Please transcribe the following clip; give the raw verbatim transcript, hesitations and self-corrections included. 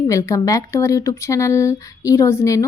Welcome back to our YouTube channel. ఈరోజు నేను.